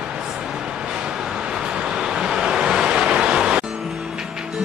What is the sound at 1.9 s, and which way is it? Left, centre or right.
Music, centre.